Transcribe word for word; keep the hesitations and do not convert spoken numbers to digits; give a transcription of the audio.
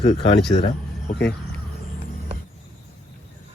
കാണിച്ചു തരാം. ഓക്കെ.